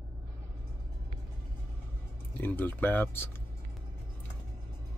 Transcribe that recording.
Inbuilt maps.